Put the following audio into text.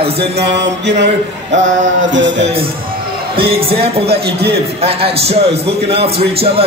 And, you know, the example that you give at shows, looking after each other.